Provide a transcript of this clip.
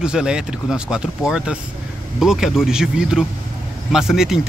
Elétricos nas quatro portas, bloqueadores de vidro, maçaneta.